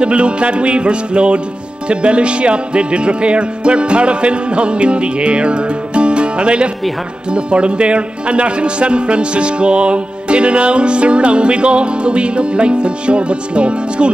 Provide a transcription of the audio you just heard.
The blue-clad weavers flowed to Bella shop they did repair, where paraffin hung in the air. And I left me heart in the forum there, and not in San Francisco. In and out, around we go, the wheel of life and sure but slow. School.